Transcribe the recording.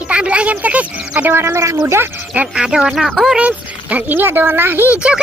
Kita ambil ayam guys. Ada warna merah muda dan ada warna orange. Dan ini ada warna hijau.